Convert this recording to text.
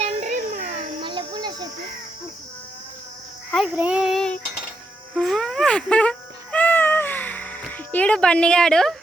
మల్లెపూల చెట్టు. Hi friend. ఈడు బన్నిగాడు.